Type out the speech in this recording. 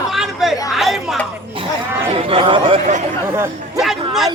பேர் ஆயம்மா. சரி, இன்னொரு.